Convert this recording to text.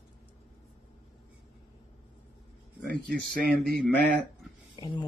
Thank you, Sandy, Matt. And